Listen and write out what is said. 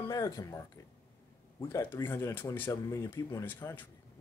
American market. We got 327 million people in this country.